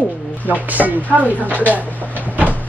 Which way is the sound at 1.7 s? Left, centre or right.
Right.